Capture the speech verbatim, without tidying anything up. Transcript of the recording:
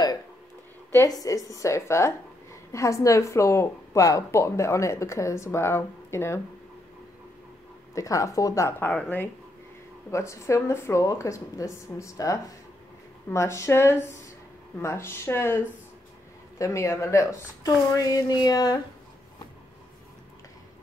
So, this is the sofa. It has no floor, well, bottom bit on it because, well, you know, they can't afford that apparently. I've got to film the floor because there's some stuff. My shoes, my shoes. Then we have a little story in here.